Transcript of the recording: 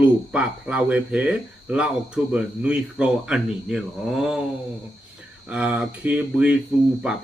ပာ်ဖျါဝဲဖဲ လါအီးကထိဘၢၣ် 7 သီအနံၤန့ၣ်လီၤ. ခ့ဘှ့သူပာ်